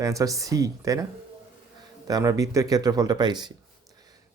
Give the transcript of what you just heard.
Answer C, তাই না? তাই আমরা বৃত্তের ক্ষেত্রফলটা পাইছি।